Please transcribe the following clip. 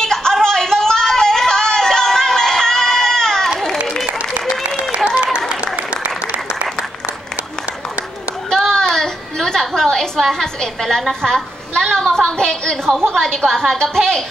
ก็อร่อยมากๆเลยค่ะชอบมากเลยค่ะ ก็ รู้จักพวกเรา SY 51 ไปแล้วนะคะ แล้วเรามาฟังเพลงอื่นของพวกเราดีกว่าค่ะ กับเพลง